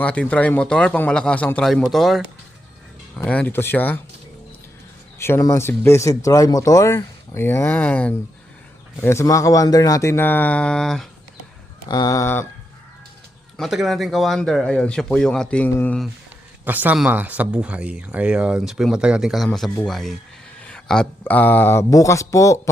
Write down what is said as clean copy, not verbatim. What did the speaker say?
Ating tri-motor, pangmalakasang tri-motor. Ayan, dito siya. Siya naman si Blessed Tri-Motor. Ayan. Ayan, sa mga ka-wonder natin na matagal natin ka-wonder, ayun, siya po yung ating kasama sa buhay. Ayun, siya po yung matagal natin kasama sa buhay. At bukas po,